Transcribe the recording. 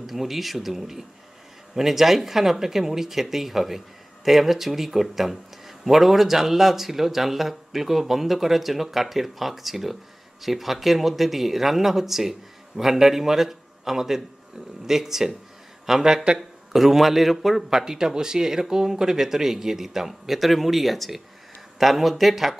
মুড়ি, শুধু মুড়ি, মানে যাই খান আপনাকে মুড়ি খেতেই হবে। তাই আমরা চুরি করতাম। বড় বড় জানলা ছিল, জানলাগুলোকে বন্ধ করার জন্য কাঠের ফাঁক ছিল, সেই ফাঁকের মধ্যে দিয়ে রান্না হচ্ছে, ভান্ডারি মারা আমাদের দেখছেন, আমরা একটা রুমালের ওপর বাটিটা বসিয়ে এরকম করে ভেতরে এগিয়ে দিতাম, ভেতরে মুড়ি আছে, তার মধ্যে ঠাকুর।